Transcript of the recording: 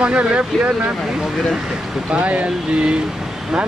On your left here, ma'am, please. Payal ji. Ma'am.